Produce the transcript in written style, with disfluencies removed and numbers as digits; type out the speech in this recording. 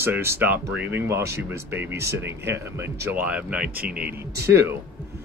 Stopped breathing while she was babysitting him in July of 1982.